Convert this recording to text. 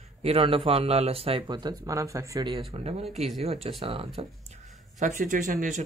ఈ రెండు ఫార్ములాలు వస్తే అయిపోతుంది. మనం సబ్స్టిట్యూట్ చేసుకుంటే మనకి ఈజీగా వచ్చేస్తుంది ఆన్సర్. సబ్స్టిట్యూషన్ చేసే.